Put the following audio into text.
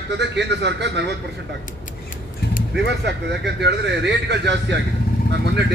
ಆಗ್ತದೆ, ಕೇಂದ್ರ ಸರ್ಕಾರ 40% ಆಗ್ತದೆ, ರಿವರ್ಸ್ ಆಗ್ತದೆ. ಯಾಕೆಂತ ಹೇಳಿದ್ರೆ ರೇಟ್ಗಳು ಜಾಸ್ತಿ ಆಗಿದೆ. ನಾನು ಮೊನ್ನೆ.